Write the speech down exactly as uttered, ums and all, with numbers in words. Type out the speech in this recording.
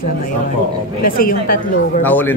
Lang ngayon. Opo, opo. Kasi yung tatlo were Nahuli.